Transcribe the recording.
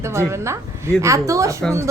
পারবেন না, দিয়ে দেবো। এত সুন্দর।